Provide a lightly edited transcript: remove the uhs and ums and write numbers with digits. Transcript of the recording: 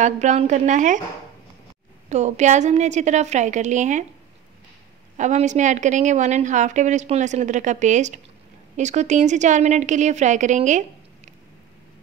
Dark brown करना है। तो प्याज हमने अच्छी तरह फ्राई कर लिए हैं। अब हम इसमें ऐड करेंगे 1.5 टेबल स्पून लहसुन अदरक का पेस्ट। इसको 3 से 4 मिनट के लिए फ्राई करेंगे।